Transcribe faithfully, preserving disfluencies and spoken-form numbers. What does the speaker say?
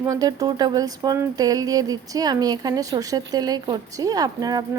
মধ্যে two table spoon তেল দিয়ে দিচ্ছি। আমি এখানে সর্ষের তেলেই করছি, আপনারা আপনার।